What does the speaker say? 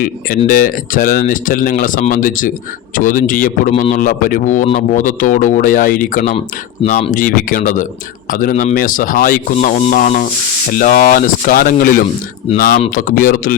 എന്റെ ചലന നിശ്ചലനങ്ങളെ സംബന്ധിച്ച് ചോദ്യം ചെയ്യപ്പെടുമെന്നുള്ള പരിപൂർണ ബോധത്തോടുകൂടെയായിരിക്കണം നാം ജീവിക്കേണ്ടത്. അതിന് നമ്മെ സഹായിക്കുന്ന ഒന്നാണ് എല്ലാ നിസ്കാരങ്ങളിലും നാം തക്ബീറത്തുൽ.